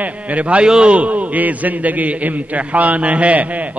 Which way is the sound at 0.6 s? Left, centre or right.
Right.